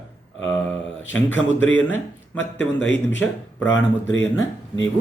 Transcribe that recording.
ಶಂಖ ಮುದ್ರೆಯನ್ನು, ಮತ್ತೆ ಒಂದು 5 ನಿಮಿಷ ಪ್ರಾಣ ಮುದ್ರೆಯನ್ನು ನೀವು.